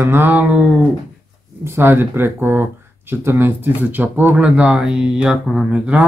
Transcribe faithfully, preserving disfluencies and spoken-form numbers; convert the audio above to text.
Kanalu, sad je preko četrnaest tisuća pogleda i jako nam je drago.